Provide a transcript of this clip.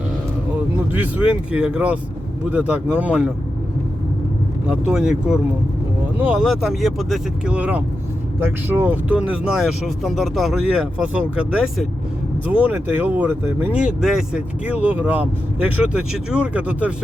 Ну, дві свинки якраз буде так нормально на тоні корму. О, ну, але там є по 10 кг. Так що, хто не знає, що в Стандарт Агро є фасовка 10, дзвоните і говорите: "Мені 10 кілограм". Якщо це четвірка, то це все.